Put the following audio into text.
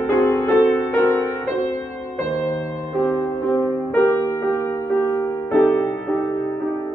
(no speech)